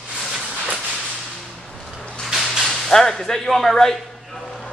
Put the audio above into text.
Eric, is that you on my right?